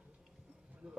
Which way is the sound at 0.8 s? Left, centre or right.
Right.